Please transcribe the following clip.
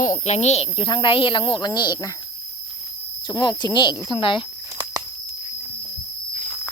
กละเงกอยู่ทางใดเฮ็ดละโงกละเงกนะ สุโงกสิเงกอยู่ทางใด